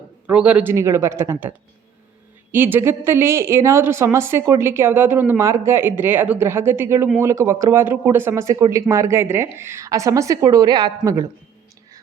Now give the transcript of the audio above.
ರೋಗ ರುಜಿನಗಳು ಬರ್ತಕ್ಕಂಥದ್ದು. ಈ ಜಗತ್ತಲ್ಲಿ ಏನಾದರೂ ಸಮಸ್ಯೆ ಕೊಡಲಿಕ್ಕೆ ಯಾವುದಾದ್ರೂ ಒಂದು ಮಾರ್ಗ ಇದ್ದರೆ, ಅದು ಗ್ರಹಗತಿಗಳು ಮೂಲಕ ವಕ್ರವಾದರೂ ಕೂಡ ಸಮಸ್ಯೆ ಕೊಡಲಿಕ್ಕೆ ಮಾರ್ಗ ಇದ್ದರೆ, ಆ ಸಮಸ್ಯೆ ಕೊಡೋರೇ ಆತ್ಮಗಳು.